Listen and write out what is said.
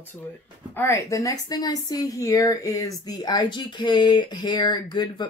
To it. All right, the next thing I see here is the IGK Hair Good